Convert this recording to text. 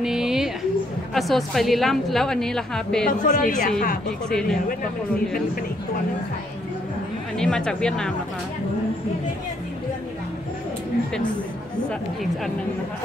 นี้ Azospirillum แล้วอันนี้ล่ะคะเป็นอีกสี ค่ะ อีกสีหนึ่ง เวียดนามเป็นอีกตัวหนึ่งค่ะ อันนี้มาจากเวียดนามเหรอคะ เป็นอีกอันหนึ่งนะคะ